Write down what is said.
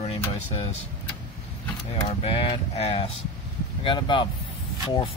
What anybody says. They are badass. I got about 4 or